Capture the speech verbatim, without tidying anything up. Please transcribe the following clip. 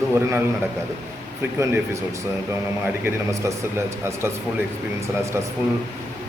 ஒரு நாள் நடக்காது. Frequent episodes. இப்போ நம்ம அடிக்கடி நம்ம ஸ்ட்ரெஸ்ஸில், ஸ்ட்ரெஸ்ஃபுல் எக்ஸ்பீரியன்ஸில், ஸ்ட்ரெஸ்ஃபுல்.